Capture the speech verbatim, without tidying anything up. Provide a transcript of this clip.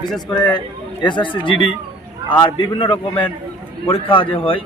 বিশেষ করে SSC GD আর বিভিন্ন রকমের পরীক্ষা যে হয়।